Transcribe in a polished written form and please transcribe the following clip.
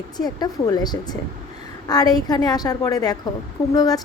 দেখছি একটা ফুল এসেছে। আর এইখানে আসার পরে দেখো কুমড়ো গাছ।